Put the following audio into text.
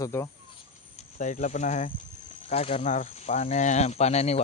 होतो. साईडला पण आहे. काय करणार, पाण्याने.